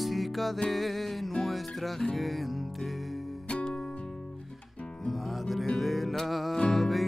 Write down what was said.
Música de nuestra gente, madre de la